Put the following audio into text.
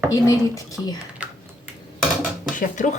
І не рідкі. Ще трохи.